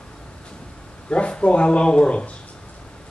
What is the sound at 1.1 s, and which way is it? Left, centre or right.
A man's voice, left.